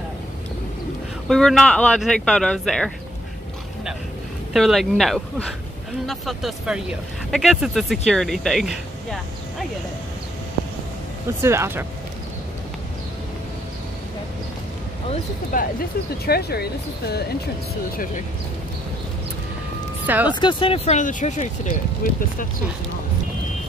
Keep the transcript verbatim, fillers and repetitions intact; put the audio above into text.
We were not allowed to take photos there. No. They were like, no. No photos for you. I guess it's a security thing. Yeah, I get it. Let's do the outro. Okay. Oh, this is the back. This is the treasury. This is the entrance to the treasury. So let's go stand in front of the treasury to do it with the statues and all.